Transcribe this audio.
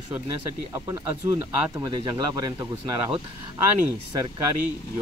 शोधण्यासाठी आपण अजून आतमध्ये जंगलापर्यंत घुसणार आहोत आणि सरकारी.